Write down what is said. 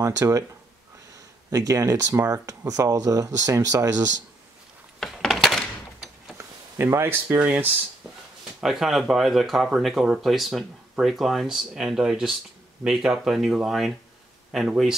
Onto it. Again, it's marked with all the same sizes. In my experience, I kind of buy the copper nickel replacement brake lines and I just make up a new line and waste.